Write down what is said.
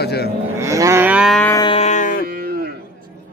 Aka.